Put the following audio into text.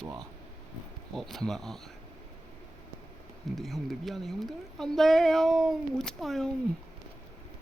좋아. 잠깐만. 아, 형들, 형들 미안해 형들. 안돼 형, 오지마 형.